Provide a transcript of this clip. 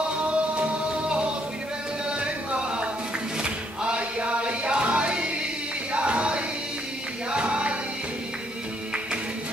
Sirven de lengua. Ay, ay, ay, ay, ay.